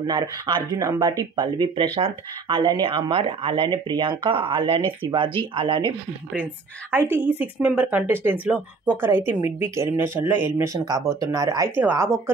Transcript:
ఉన్నారు. అర్జున్ అంబటి, పల్లవి ప్రశాంత్, అలానే అమర్, అలానే ప్రియాంక, అలానే శివాజీ, అలానే ప్రిన్స్. అయితే ఈ 6 మెంబర్ కంటెస్టెంట్స్లో ఒకరైతే మిడ్ వీక్ ఎలిమినేషన్లో ఎలిమినేషన్ కాబోతున్నారు. అయితే ఆ ఒక్కరు.